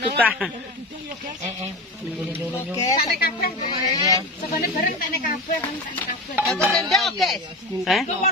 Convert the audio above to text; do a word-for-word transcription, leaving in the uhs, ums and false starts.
Kita. Eh eh. Tane kabeh. Segane bareng tane kabeh, tane kabeh. Aku tenda, guys. Eh?